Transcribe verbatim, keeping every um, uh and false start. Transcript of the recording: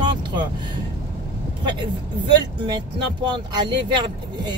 Centre veulent maintenant prendre, aller vers.